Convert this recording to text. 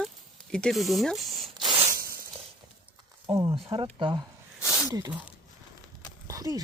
이대로 놓으면? 살았다. 근데도 풀이.